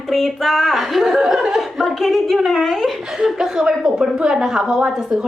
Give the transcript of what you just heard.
กรีดจ้า บัตรเครดิตอยู่ไหน ก็คือไปปลุกเพื่อนๆนะคะ เพราะว่าจะซื้อ